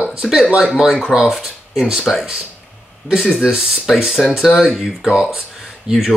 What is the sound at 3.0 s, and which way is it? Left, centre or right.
Speech, left.